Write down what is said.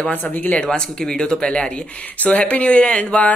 Advance, अभी के लिए एडवांस क्योंकि वीडियो तो पहले आ रही है। So happy new year advance.